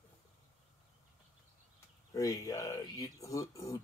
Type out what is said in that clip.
Hey, who